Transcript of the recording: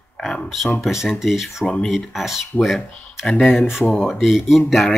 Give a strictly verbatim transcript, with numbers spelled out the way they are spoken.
um, some percentage from it as well. And then for the indirect.